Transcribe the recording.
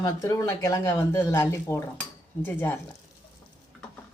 நம்ம திருவுண கிழங்கை வந்து இதில் அள்ளி போடுறோம் மிக்சி ஜாரில்.